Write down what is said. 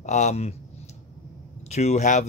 to have